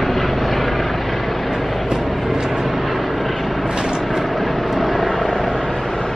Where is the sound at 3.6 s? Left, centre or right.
Right.